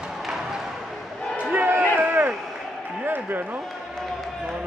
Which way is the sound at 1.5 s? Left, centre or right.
Right.